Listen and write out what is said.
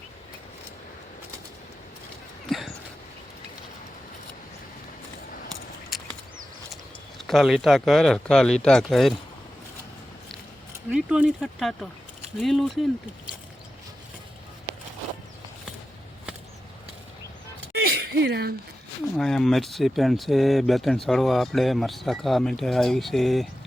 હરખા લીટા કર, હરખા લીટા કર. લીટો નહીં થતો, લીલું છે ને તે. રામ. અહીંયા મરચી પેન છે, બે ત્રણ છોડવા આપણે મરચાં ખાવા માટે આવી છે.